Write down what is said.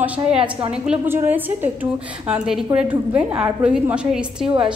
মশাইয়ের আজকে অনেকগুলো পুজো রয়েছে, তো একটু দেরি করে ঢুকবেন। আর পুরোহিত মশাইয়ের স্ত্রীও আসবে।